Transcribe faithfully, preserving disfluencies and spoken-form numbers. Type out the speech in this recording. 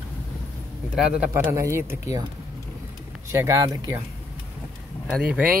Entrada da Paranaíta aqui, ó. Chegada aqui, ó. Ali vem.